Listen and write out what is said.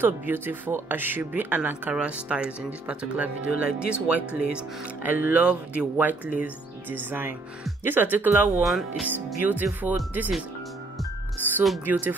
Of beautiful Asoebi and Ankara styles in this particular video, like this white lace. I love the white lace design. This particular one is beautiful. This is so beautiful.